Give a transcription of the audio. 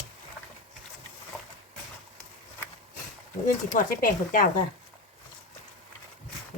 มื้ออื่นสิทอดใส่แป้งข้าวเจ้าค่ะ